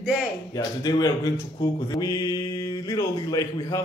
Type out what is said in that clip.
Today. Yeah, today we are going to cook. We literally, like, we have.